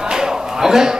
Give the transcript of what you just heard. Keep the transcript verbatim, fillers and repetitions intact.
OK。